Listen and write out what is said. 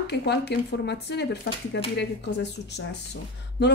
Anche qualche informazione per farti capire che cosa è successo. Non lo